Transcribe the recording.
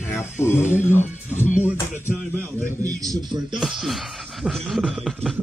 Apa? More than a timeout. They need some production. Down by.